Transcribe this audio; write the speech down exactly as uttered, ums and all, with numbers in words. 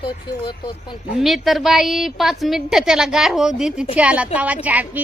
मी तर बाई पाच मिनिटं त्याला गार होऊ देते चहाला, तवा चहा.